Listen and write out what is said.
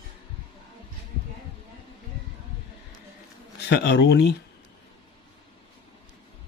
فأروني.